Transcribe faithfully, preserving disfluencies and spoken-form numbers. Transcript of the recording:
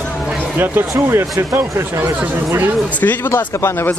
Я то чув, я читав щось, але щоб болів. Скажіть, будь ласка, пане, ви